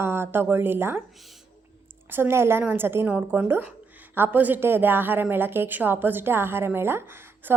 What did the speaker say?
ತಗೊಳ್ಳಿಲ್ಲ. ಸುಮ್ಮನೆ ಎಲ್ಲನೂ ಒಂದು ಸತಿ ನೋಡಿಕೊಂಡು, ಆಪೋಸಿಟೇ ಇದೆ ಆಹಾರ ಮೇಳ, ಕೇಕ್ ಶೋ ಆಪೋಸಿಟೇ ಆಹಾರ ಮೇಳ. ಸೊ.